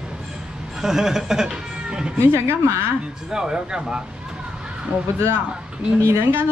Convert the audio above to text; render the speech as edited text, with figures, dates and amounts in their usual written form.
你想干嘛？你知道我要干嘛？我不知道，你能干。